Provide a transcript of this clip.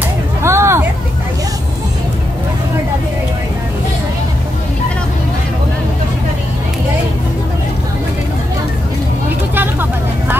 Oo. May kutsara pa ba dyan?